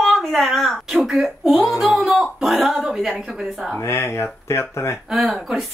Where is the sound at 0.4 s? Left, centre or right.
Centre.